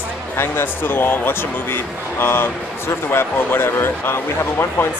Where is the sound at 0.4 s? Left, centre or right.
Left.